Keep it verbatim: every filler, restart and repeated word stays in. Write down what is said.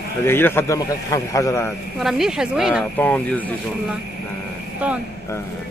هذه هي اللي خدامه كتطحن في الحجرة هذه. راه مليحة زوينة. آه طون ديال الزيتون. الله. آه. طون. آه.